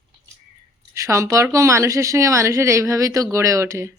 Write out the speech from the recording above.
সম্পর্ক মানুষের সঙ্গে মানুষের এইভাবেই তো গড়ে ওঠে।